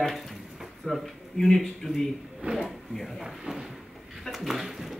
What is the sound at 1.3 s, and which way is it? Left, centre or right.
Speech, centre.